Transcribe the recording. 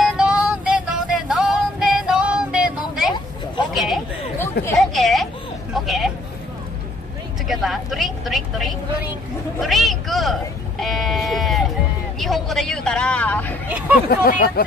飲んで飲んで飲んで飲んで飲んで。 OK? OK? OK? Together. Drink, drink, drink. Drink. 日本語で言うたら。日本語で言って。